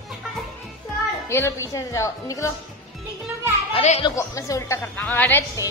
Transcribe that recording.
ये लो पीछे से जाओ, निकलो। अरे रुको मैं से उल्टा करता हूँ। अरे।